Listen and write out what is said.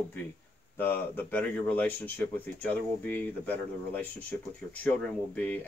Be. The better your relationship with each other will be, the better the relationship with your children will be.